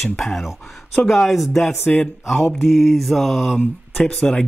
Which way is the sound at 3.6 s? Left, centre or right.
Centre.